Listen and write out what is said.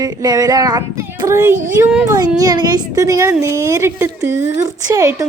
ലെവലാണ്. അത്രയും ഭംഗിയാണ് ഗൈസ്. ഇത് നിങ്ങൾ നേരിട്ട് തീർച്ചയായിട്ടും.